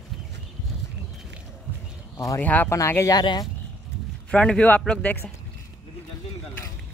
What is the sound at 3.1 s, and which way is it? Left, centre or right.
Speech, left.